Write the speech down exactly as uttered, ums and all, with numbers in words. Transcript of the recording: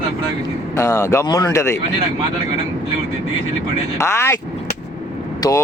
గమ్మునుంటుంది. ఇవన్నీ నాకు మాట్లాడక మేడం, దిగేసి వెళ్ళిపోండి అని చెప్పి. ఆయ్ తో.